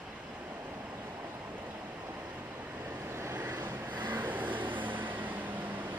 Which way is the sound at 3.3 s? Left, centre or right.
Right.